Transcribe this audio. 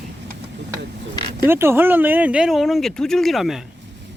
이것도 흘러 내려오는 게 두 줄기라며.